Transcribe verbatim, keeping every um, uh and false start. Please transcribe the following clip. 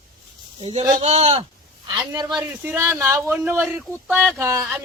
এই যে বাবা, আন্যের বাড়ির সিরা না অন্য বাড়ির কুত্তায় খা আমি।